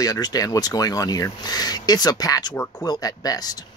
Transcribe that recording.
Understand what's going on here. It's a patchwork quilt at best.